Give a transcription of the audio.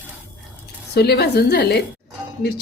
सोले भाजून झाले. मिरची.